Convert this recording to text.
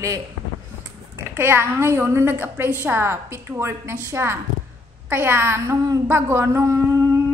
Kaya ngayon, nung nag-apply siya, fit work na siya. Kaya nung bago, nung